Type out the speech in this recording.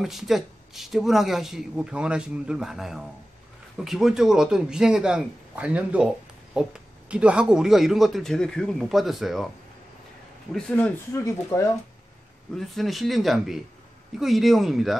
진짜 지저분하게 하시고 병원하신 분들 많아요. 그럼 기본적으로 어떤 위생에 대한 관념도 없기도 하고 우리가 이런 것들을 제대로 교육을 못 받았어요. 우리 쓰는 수술기 볼까요? 요즘 쓰는 실링 장비, 이거 일회용입니다.